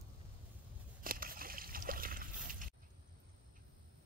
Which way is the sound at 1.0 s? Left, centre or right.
Right.